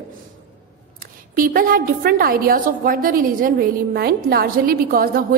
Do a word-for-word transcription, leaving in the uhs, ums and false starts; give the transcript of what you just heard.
People had different ideas of what the religion really meant, largely because the